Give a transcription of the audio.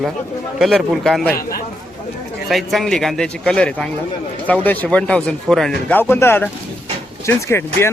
Colourful कांदा आहे, size चांगली कांद्याची, कलर आहे चांगला. 1400, 1400. गाव कोणता दादा? चिंचखेड. बियाणं.